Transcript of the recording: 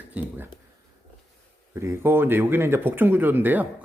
특징이고요. 그리고 이제 여기는 이제 복층 구조인데요.